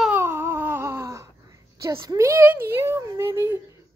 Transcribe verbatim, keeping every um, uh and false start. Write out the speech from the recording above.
Ah, just me and you, Minnie.